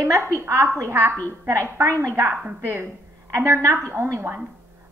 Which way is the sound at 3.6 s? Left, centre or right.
Right.